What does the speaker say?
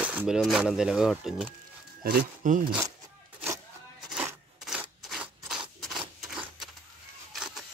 ഇവര് വന്നാണ് എന്തെങ്കിലുമൊക്കെ കാട്ടുഞ്ഞ്. അത്.